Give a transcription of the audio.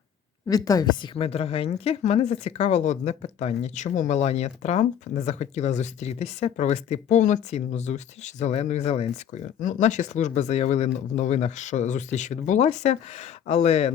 Вітаю всіх, мої дорогенькі. Мене зацікавило одне питання. Чому Меланія Трамп не захотіла зустрітися, провести повноцінну зустріч з Оленою Зеленською? Ну, наші служби заявили в новинах, що зустріч відбулася, але